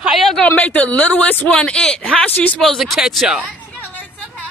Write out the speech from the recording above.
How y'all gonna make the littlest one it? How's she supposed to catch y'all?